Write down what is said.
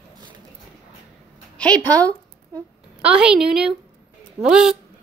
Hey, Poe. Oh, hey, Nunu.